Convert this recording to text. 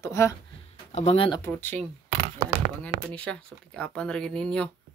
To ha. Abangan approaching. Ayan, abangan pa ni siya. So pick upan ra gid ninyo.